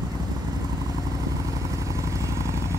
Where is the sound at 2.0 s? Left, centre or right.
Right.